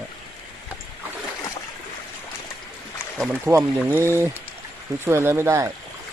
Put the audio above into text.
ก็มันท่วมอย่างนี้ คือช่วยอะไรไม่ได้